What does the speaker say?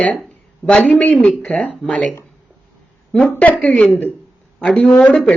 வலிமை மிக்க மலை. முட்டக்கிழிந்து அடியோடு.